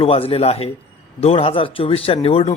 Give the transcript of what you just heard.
वाजलेला आहे. 2024च्या निवडणूक.